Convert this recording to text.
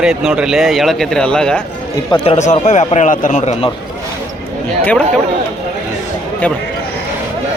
ಐತೆ ನೋಡ್ರಿ ಇಲ್ಲಿ, ಎಳಕೈತ್ರಿ ಅಲ್ಲಾಗ. 22,000 ರೂಪಾಯಿ ವ್ಯಾಪಾರ ಹೇಳತ್ತಾರ ನೋಡ್ರಿ ಅನ್ನೋರು. ಕೈ ಬಿಡ, ಕೈ ಬಿಡ, ಕೈ ಬಿಡ.